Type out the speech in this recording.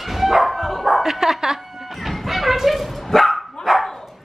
Wow.